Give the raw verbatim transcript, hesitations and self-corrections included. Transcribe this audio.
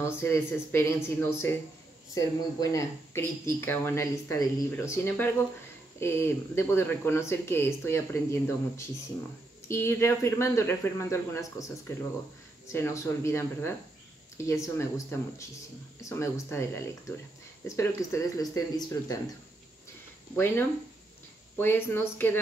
No se desesperen si no sé ser muy buena crítica o analista de libros. Sin embargo, eh, debo de reconocer que estoy aprendiendo muchísimo y reafirmando, reafirmando algunas cosas que luego se nos olvidan, ¿verdad? Y eso me gusta muchísimo. Eso me gusta de la lectura. Espero que ustedes lo estén disfrutando. Bueno, pues nos queda.